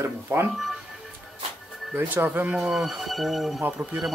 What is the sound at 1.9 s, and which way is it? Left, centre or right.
Speech, right.